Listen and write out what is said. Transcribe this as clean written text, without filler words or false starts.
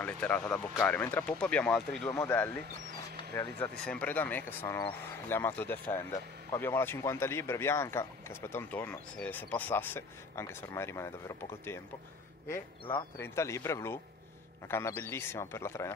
Letterata da boccare, mentre a poppa abbiamo altri due modelli realizzati sempre da me che sono le Amato Defender. Qua abbiamo la 50 libbre bianca che aspetta un tonno se passasse, anche se ormai rimane davvero poco tempo, e la 30 libbre blu, una canna bellissima per la traina.